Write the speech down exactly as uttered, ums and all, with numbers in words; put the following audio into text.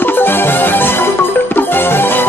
(no speech)